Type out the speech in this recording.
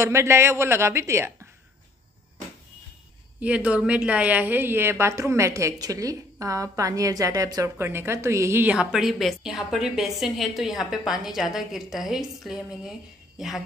Doormat लाया वो लगा भी दिया। ये डोरमेट लाया है, ये बाथरूम मैट है एक्चुअली, पानी ज़्यादा एब्जॉर्ब करने का। तो यही यहाँ पर ही बेसिन है, तो यहाँ पे पानी ज़्यादा गिरता है, इसलिए मैंने यहाँ।